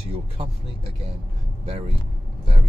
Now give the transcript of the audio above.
To your company again very, very